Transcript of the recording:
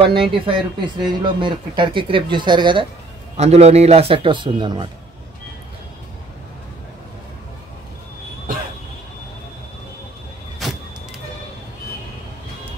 195 rupees రేంజ్లో మీరు Turkey crepe చూసారు కదా, అందులోని ఇలా సెట్ వస్తుంది అనమాట.